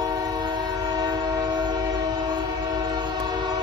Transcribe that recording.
(no speech)